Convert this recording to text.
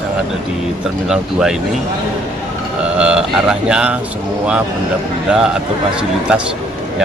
Yang ada di Terminal 2 ini, arahnya semua benda-benda atau fasilitas.